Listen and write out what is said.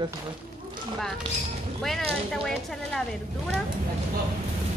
Va. Bueno, ahorita voy a echarle la verdura.